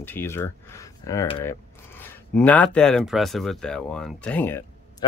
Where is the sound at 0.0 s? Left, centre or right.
Centre.